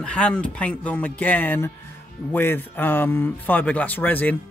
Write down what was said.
Hand paint them again with fiberglass resin.